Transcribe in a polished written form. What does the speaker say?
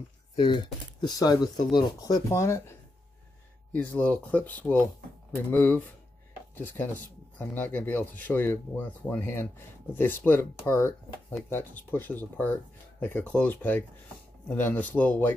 There, this side with the little clip on it. These little clips will remove. Just kind of, I'm not going to be able to show you with one hand, but they split apart like that, just pushes apart like a clothes peg. And then this little white